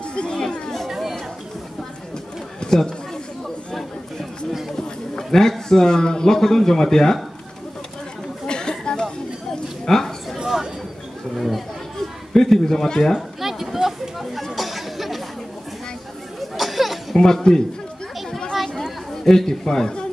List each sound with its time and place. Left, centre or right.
0.1 s chatter: left
0.8 s chatter: centre
2.6 s chatter: centre
4.7 s a man's voice: centre
8.5 s a sound: left
11.3 s chatter: centre
12.4 s speech: centre
13.4 s a sound: centre
14.5 s chatter: centre
16.3 s chatter: centre
17.1 s speech: centre
18.5 s chatter: centre